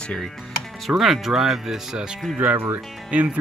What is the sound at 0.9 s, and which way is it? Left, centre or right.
Speech, centre.